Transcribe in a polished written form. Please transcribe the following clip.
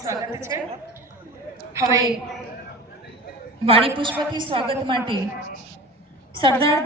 સ્વાગત છે. હવે વાણી પુષ્પથી સ્વાગત માટે સરદાર.